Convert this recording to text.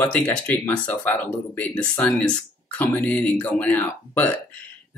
I think I straightened myself out a little bit and the sun is coming in and going out. But